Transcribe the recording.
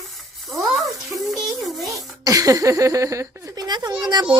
오, 잔디 왜? 수빈아, 성근아, 뭐.